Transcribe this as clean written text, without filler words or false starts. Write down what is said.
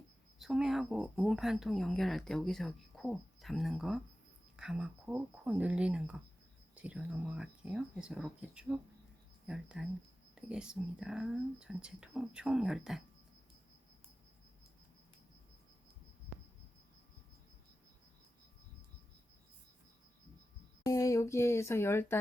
소매하고 몸판통 연결할 때 여기서 여기 코 잡는 거, 가마코, 코 늘리는 거 뒤로 넘어갈게요. 그래서 이렇게 쭉 10단 뜨겠습니다. 전체 총 10단. 네, 여기에서 10단.